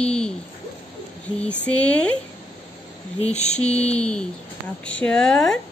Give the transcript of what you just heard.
री से ऋषि। अक्षर।